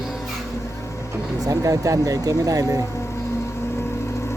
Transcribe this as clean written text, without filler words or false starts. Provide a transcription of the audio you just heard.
สื่อสารกับอาจารย์ใหญ่แกไม่ได้เลย